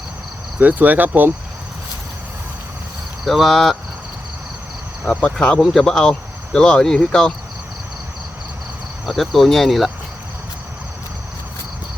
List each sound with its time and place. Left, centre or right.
0.6 s cricket: right
3.2 s speech: centre
5.2 s speech: centre
9.0 s speech: centre